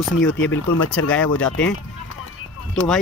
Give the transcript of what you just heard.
नहीं होती है, बिल्कुल मच्छर गायब हो जाते हैं। तो भाई।